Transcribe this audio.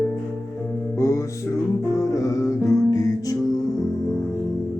অশ্রু ভরা দুটি চোখ।